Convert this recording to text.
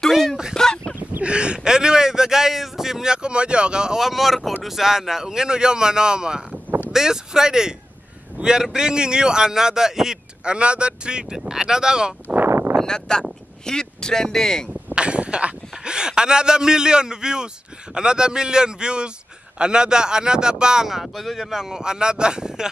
Anyway, the guys, team Nyako Mojoga, wamor kodu sana. Ung'eno joma noma. This Friday, we are bringing you another hit, another treat, another hit trending. Another million views, another million views, another banger. Another.